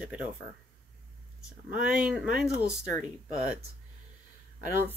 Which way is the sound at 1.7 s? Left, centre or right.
Centre.